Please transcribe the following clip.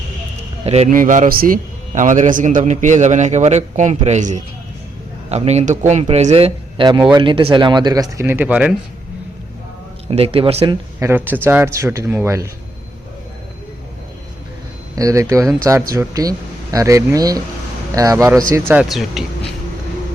Redmi 12C আমাদের কাছে কিন্তু আপনি পেয়ে যাবেন একেবারে কম প্রাইসে। আপনি কিন্তু কম প্রাইসে মোবাইল নিতে চাইলে আমাদের কাছ থেকে নিতে পারেন। দেখতে পাচ্ছেন, এটা হচ্ছে 4 64-র মোবাইল। এটা দেখতে পাচ্ছেন, 4 64, রেডমি 12C 4 64।